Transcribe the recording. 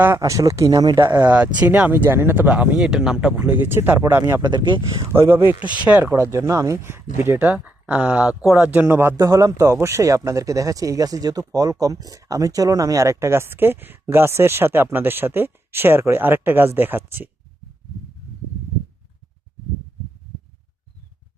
আসলে কী নামে চিনে আমি জানি না, তবে আমি এটার নামটা ভুলে গেছি। তারপরে আমি আপনাদেরকে ওইভাবে একটু শেয়ার করার জন্য আমি ভিডিওটা করার জন্য বাধ্য হলাম। তো অবশ্যই আপনাদেরকে দেখাচ্ছি, এই গাছে যেহেতু ফল কম, আমি চলুন আমি আরেকটা গাছের সাথে আপনাদের সাথে শেয়ার করি, আরেকটা গাছ দেখাচ্ছি।